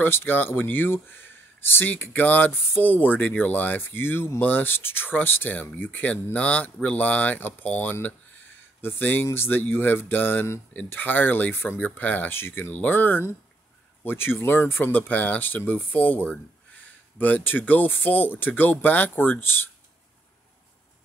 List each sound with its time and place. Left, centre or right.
0.0 s speech: left
12.4 s speech: left
12.7 s speech: left